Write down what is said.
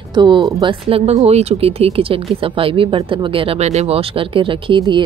तो बस लगभग हो ही चुकी थी किचन की सफाई भी, बर्तन वगैरह मैंने वॉश करके रख ही दिए।